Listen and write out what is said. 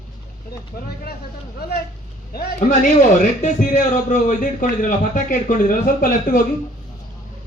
ಅಮ್ಮ, ನೀವು ರೆಡ್ ಸೀರೆ ಅವರೊಬ್ರು ಇದು ಇಟ್ಕೊಂಡಿದ್ರಲ್ಲ, ಪತಾಕೆ ಇಟ್ಕೊಂಡಿದ್ರಲ್ಲ, ಸ್ವಲ್ಪ ಲೆಫ್ಟ್ ಹೋಗಿ.